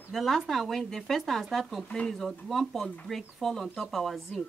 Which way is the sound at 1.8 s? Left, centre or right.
Centre.